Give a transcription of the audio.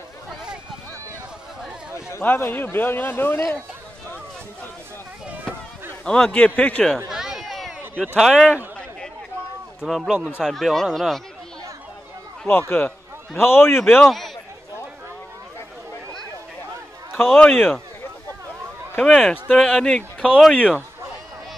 What happened to you, Bill? You're not doing it? I'm gonna get a picture. You're tired? Tụi nó block tụi xài Bill nó tụi nó. Block. How old are you, Bill? How old are you? Come here. I need. How old are you?